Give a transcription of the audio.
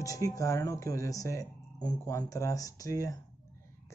कुछ ही कारणों की वजह से उनको अंतर्राष्ट्रीय।